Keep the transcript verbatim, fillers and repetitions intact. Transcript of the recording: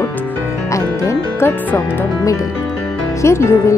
And then cut from the middle. Here you will